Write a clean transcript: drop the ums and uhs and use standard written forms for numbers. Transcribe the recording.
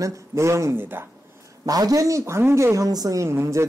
내용입니다. 막연히 관계 형성이 문제.